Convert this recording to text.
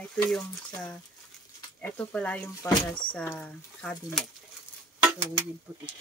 Ito pala yung para sa cabinet. So, we will put it.